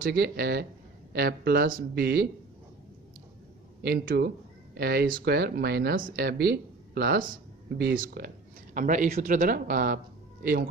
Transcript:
হচ্ছে কি a plus b into a square minus a b plus b square। আমরা এই সূত্র দ্বারা এই অঙ্ক।